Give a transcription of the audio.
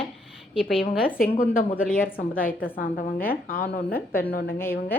இப்போ இவங்க செங்குந்த முதலியார் சமுதாயத்தை சார்ந்தவங்க. ஆண் ஒன்று பெண் ஒன்றுங்க. இவங்க.